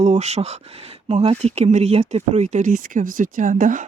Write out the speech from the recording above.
Калошах. Могла тільки мріяти про італійське взуття, да?